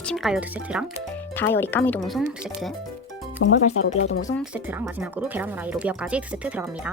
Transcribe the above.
침가요 2세트랑 다이어리 까미도모송 2세트, 먹물발사 로비어 도모송 2세트랑 마지막으로 계란후라이 로비어까지 2세트 들어갑니다.